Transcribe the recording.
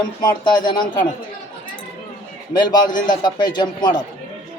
Jump ಮಾಡ್ತಾ ಇದೆ ನಂಗೆ ಕಾಣುತ್ತೆ. ಮೇಲ್ಭಾಗದಿಂದ ಕಪ್ಪೆ ಜಂಪ್ ಮಾಡೋದು.